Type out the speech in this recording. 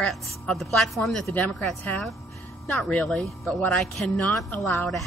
Of the platform that the Democrats have? Not really, but what I cannot allow to